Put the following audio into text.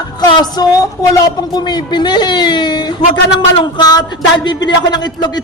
Kaso, wala pang bumibili. Huwag ka nang malungkot dahil bibili ako ng itlog.